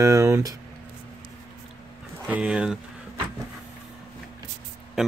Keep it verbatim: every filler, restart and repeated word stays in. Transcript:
And, and.